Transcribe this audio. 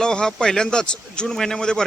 हा पहिल्यांदाच जून महिन्यामध्ये.